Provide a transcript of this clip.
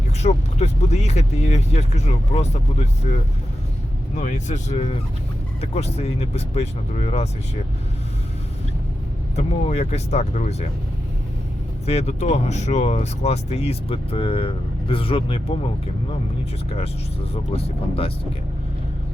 Якщо хтось буде їхати, я ж кажу, просто будуть. Ну, і це ж також це і небезпечно другий раз іще. Тому якось так, друзі. Це є до того, що скласти іспит без жодної помилки, ну, мені щось кажуть, що це з області фантастики.